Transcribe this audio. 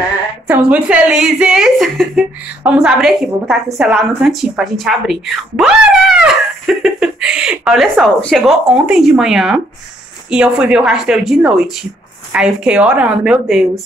Estamos muito felizes. Vamos abrir aqui, vou botar aqui o celular no cantinho pra gente abrir. Bora! Olha só, chegou ontem de manhã e eu fui ver o rastreio de noite. Aí eu fiquei orando, meu Deus.